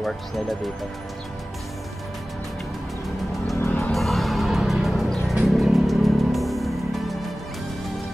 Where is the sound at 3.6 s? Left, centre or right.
Left.